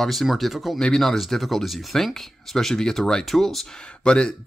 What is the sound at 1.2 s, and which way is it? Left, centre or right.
Speech, centre.